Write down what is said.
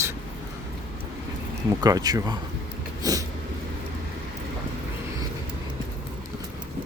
Мукачева.